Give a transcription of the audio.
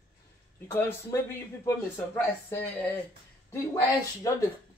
Because maybe you people may surprise say, why she just dey.